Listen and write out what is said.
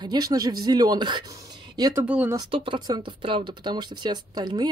Конечно же, в зеленых. И это было на 100% правда, потому что все остальные